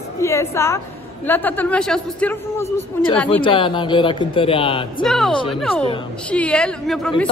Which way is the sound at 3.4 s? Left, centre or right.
Centre.